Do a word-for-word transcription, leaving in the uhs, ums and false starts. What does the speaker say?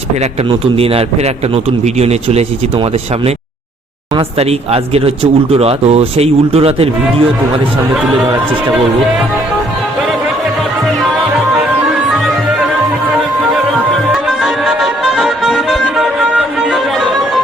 ফের একটা নতুন দিন আর ফের একটা নতুন ভিডিও নিয়ে চলে এসেছি তোমাদের সামনে। পাঁচ তারিখ আজকের হচ্ছে উল্টো রথ, তো সেই উল্টো রথের ভিডিও তোমাদের সামনে তুলে ধরার চেষ্টা করব।